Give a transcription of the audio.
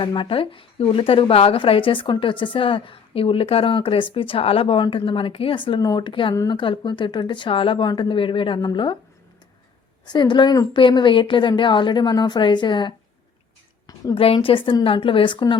అనమాట. ఈ ఉల్లి తరుగు బాగా ఫ్రై చేసుకుంటే వచ్చేసి ఈ ఉల్లికారం రెసిపీ చాలా బాగుంటుంది మనకి. అసలు నోటికి అన్నం కలుపుకుని తింటుంటే చాలా బాగుంటుంది వేడివేడి అన్నంలో. సో ఇందులో నేను ఉప్పు ఏమి వేయట్లేదండి. ఆల్రెడీ మనం గ్రైండ్ చేస్తున్న దాంట్లో వేసుకున్నాం.